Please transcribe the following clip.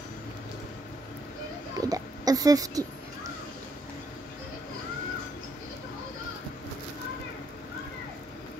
كده 50.